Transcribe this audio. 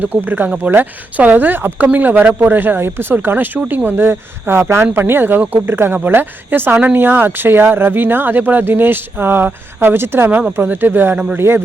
கூப்பிட்டுருக்காங்க போல். ஸோ அதாவது அப்கமிங்கில் வரப்போகிற எபிசோடுக்கான ஷூட்டிங் வந்து பிளான் பண்ணி அதுக்காக கூப்பிட்டுருக்காங்க போல். எஸ், அனன்யா, அக்ஷயா, ரவீனா, அதே போல் தினேஷ், விசித்ரா மேம், அப்புறம் வந்துட்டு நம்மளுடைய